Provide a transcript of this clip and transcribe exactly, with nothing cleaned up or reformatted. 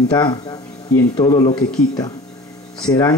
Da y en todo lo que quita. Serán.